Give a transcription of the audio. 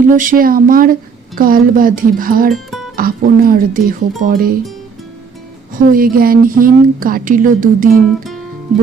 সে আমার কালবাধি ভার আপনার দেহ পরে। হয়ে জ্ঞানহীন কাটিল দুদিন।